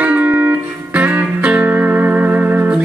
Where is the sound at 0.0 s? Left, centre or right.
Right.